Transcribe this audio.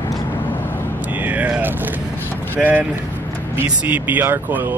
Yeah. Then BCBR coil.